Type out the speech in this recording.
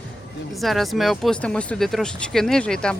Зараз ми опустимось туди трошечки ниже і там.